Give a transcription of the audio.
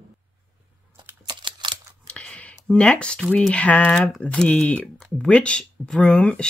Next, we have the Witch Broom.